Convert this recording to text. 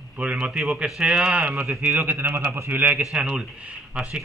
Por el motivo que sea, hemos decidido que tenemos la posibilidad de que sea null. Así